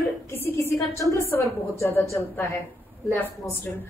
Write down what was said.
किसी किसी का चंद्र स्वर बहुत ज्यादा चलता है, लेफ्ट नोस्ट्रिल।